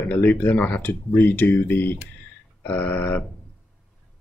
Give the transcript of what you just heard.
In a loop, then I have to redo the